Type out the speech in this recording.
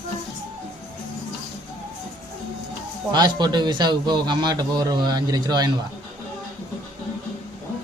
Passport விசாவுக்கு போ, உங்கள் அம்மா கிட்ட போ, ஒரு 5 லட்ச ரூபா வாங்கின்னு வா.